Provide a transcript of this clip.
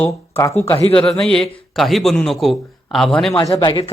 काकू, काही गरज नाहीये, काही बनू नको. आभाने माझ्या बॅगेत.